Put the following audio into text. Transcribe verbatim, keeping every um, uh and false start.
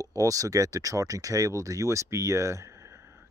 Also get the charging cable, the U S B uh,